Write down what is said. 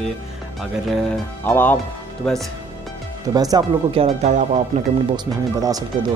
अगर अब आप तो वैसे आप लोग को क्या लगता है, आप अपना कमेंट बॉक्स में हमें बता सकते हो।